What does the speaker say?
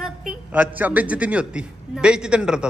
अच्छा, बेइज्जती नहीं होती, बेइज्जती तो नहीं डरता।